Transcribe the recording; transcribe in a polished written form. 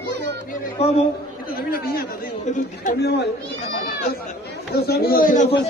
Vamos. Esto termina piñata, te digo. Esto termina mal. Los amigos de la